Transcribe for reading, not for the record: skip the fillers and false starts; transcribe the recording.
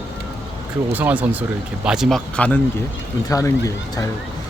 그 오승환 선수를 이렇게 마지막 가는 길, 은퇴하는 길 잘.